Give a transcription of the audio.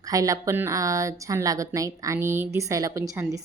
खायला पण छान लागत नाहीत आणि दिसायला पण छान दिसत.